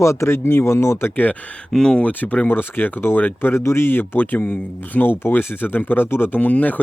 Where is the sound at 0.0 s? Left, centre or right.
Left.